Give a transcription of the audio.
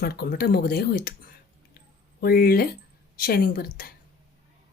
ಮಾಡ್ಕೊಂಬಿಟ್ರೆ ಮುಗ್ದೇ ಹೋಯಿತು, ಒಳ್ಳೆ ಶೈನಿಂಗ್ ಬರುತ್ತೆ.